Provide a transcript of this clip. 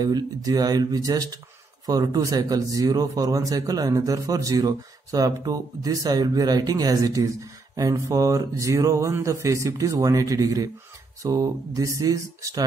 I will be just for two cycles, 0 for one cycle, another for 0. So up to this I will be writing as it is, and for 0 1 the phase shift is 180 degree. So this is starting.